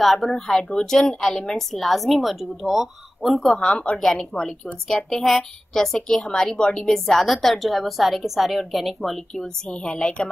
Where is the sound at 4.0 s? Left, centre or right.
Centre.